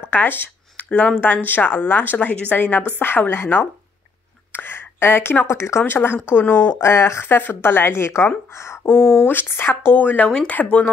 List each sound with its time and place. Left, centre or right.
0.0 s a sound: left
0.8 s speech: left
1.2 s a woman's voice: left
2.1 s speech: left
2.5 s a woman's voice: left
5.9 s speech: left
6.8 s speech: left
7.9 s a woman's voice: left
9.2 s speech: left
9.9 s a woman's voice: left